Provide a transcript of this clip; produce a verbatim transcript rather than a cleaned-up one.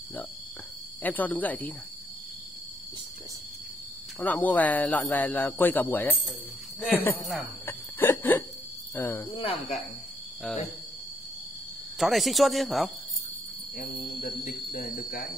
Dạ. Em cho đứng dậy tí nào. Con nọ mua về lợn về là quay cả buổi đấy. Đêm cũng nằm. Ừ. Cũng nằm cạnh. Ờ. Chó này xích suốt chứ phải không? Em đực đực đực cái.